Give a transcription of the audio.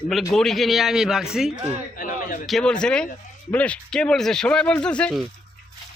বলে গৌরীকে নিয়ে আমি ভাগছি। কে বলছে রে? বলে কে বলছে? সবাই বলতেছে।